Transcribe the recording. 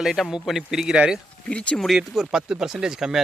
லைட்டாக மூவ் பண்ணி பிரிக்கிறாரு. பிரித்து முடியறதுக்கு ஒரு 10% கம்மியாக.